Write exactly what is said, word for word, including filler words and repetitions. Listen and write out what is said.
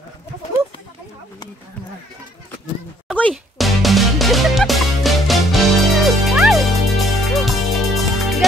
Agoy! Ay!